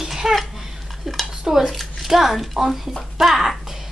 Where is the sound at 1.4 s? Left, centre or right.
Centre.